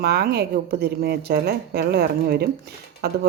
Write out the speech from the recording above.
മാങ്ങയൊക്കെ ഉപ്പ് തിരുമ്മി വെച്ചാൽ വെള്ളം ഇറങ്ങി വരും. അതുപോലെ.